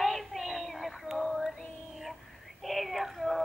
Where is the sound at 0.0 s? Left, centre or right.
Centre.